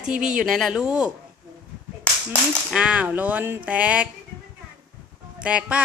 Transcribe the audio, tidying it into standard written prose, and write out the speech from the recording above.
ทีวีอยู่ไหนล่ะลูก หืมอ้าวหล่นแตก แตกเปล่า